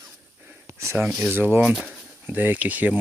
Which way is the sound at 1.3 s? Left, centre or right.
Right.